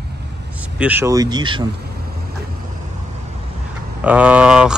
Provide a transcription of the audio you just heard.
Special Edition.